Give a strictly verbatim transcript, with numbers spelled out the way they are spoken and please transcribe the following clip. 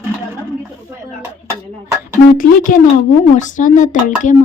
ಮೊದಲಿಗೆ ನಾವು ಮೊಸರನ್ನ ತಳಿಗೆ.